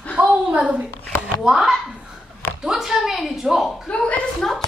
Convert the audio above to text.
Oh, my lovely. What? Don't tell me any joke. No, it is not.